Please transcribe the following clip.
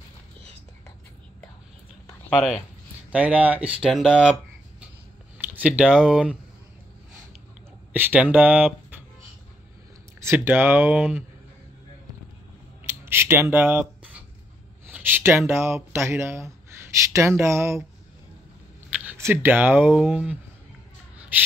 পারে। Tahira, stand up, sit down, stand up, sit down, stand up, stand up. Tahira, stand up, sit down.